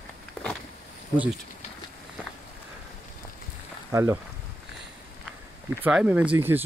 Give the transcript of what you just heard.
Vorsicht. Hallo. Ich freue mich, wenn Sie